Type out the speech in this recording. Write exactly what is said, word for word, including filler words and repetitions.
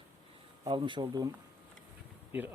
Almış olduğum bir